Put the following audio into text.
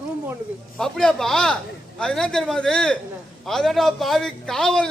Room ஒண்ணுக்கு. அப்படியாப்பா? அது என்ன தெரியுமா? அது அதடா பாவி காவல்.